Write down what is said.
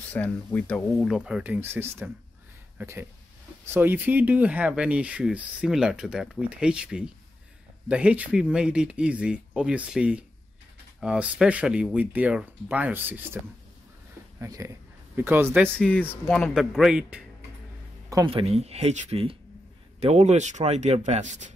And with the old operating system. Okay, so if you do have any issues similar to that with HP, the HP made it easy, obviously, especially with their BIOS system. Okay, because this is one of the great company, HP. They always try their best.